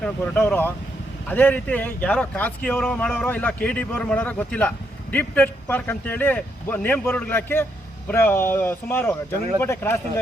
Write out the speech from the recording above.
ಹೊರಟವರು. ಅದೇ ರೀತಿ ಯಾರೋ ಖಾಸಗಿಯವರು ಮಾಡೋರೋ ಇಲ್ಲ KDB ಅವರು ಮಾಡೋರೋ ಗೊತ್ತಿಲ್ಲ. Deep tech park ಅಂತೇಳಿ ನೇಮ್ ಬೋರ್ಡ್ಗಳು ಹಾಕಿ ಸುಮಾರು ಜಂಗಮಕೋಟೆ ಕ್ರಾಸ್ನಿಂದ.